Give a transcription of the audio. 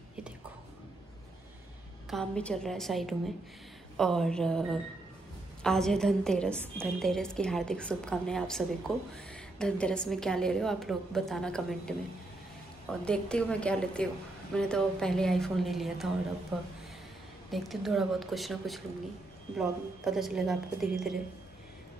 ये देखो काम भी चल रहा है साइडों में। और आज है धनतेरस। धनतेरस की हार्दिक शुभकामनाएं आप सभी को। धनतेरस में क्या ले रहे हो आप लोग बताना कमेंट में। और देखती हूँ मैं क्या लेती हूँ। मैंने तो पहले आईफोन ले लिया था और अब देखती हूँ थोड़ा बहुत कुछ ना कुछ लूँगी। ब्लॉग में पता चलेगा आपको धीरे धीरे।